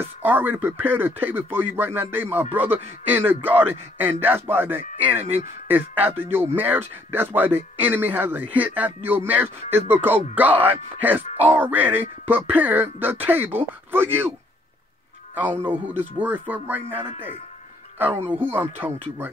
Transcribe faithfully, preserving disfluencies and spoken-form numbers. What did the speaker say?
Already prepared a table for you right now today, my brother, in the garden. And that's why the enemy is after your marriage. That's why the enemy has a hit after your marriage. It's because God has already prepared the table for you. I don't know who this word for right now today. I don't know who I'm talking to right